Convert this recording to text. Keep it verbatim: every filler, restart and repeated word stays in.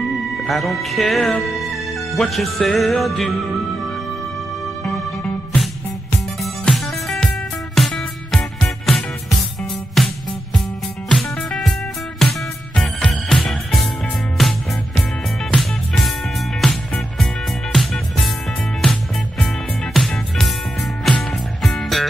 I don't care what you say or do.